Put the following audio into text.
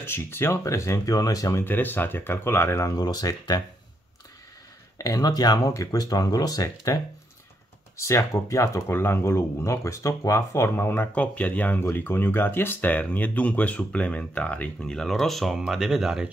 Esercizio, per esempio, noi siamo interessati a calcolare l'angolo 7 e notiamo che questo angolo 7, se accoppiato con l'angolo 1, questo qua, forma una coppia di angoli coniugati esterni e dunque supplementari, quindi la loro somma deve dare